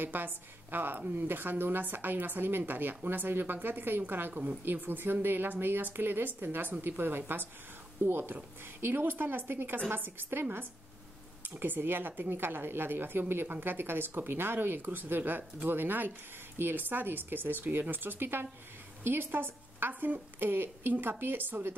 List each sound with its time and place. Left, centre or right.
0.0 s a woman's voice: right
4.3 s a woman's voice: right
4.6 s a woman's voice: right